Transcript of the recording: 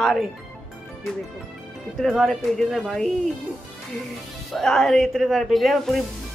अरे ये देखो इतने सारे पेजेस हैं भाई, अरे इतने सारे पेजेस हैं, पूरी।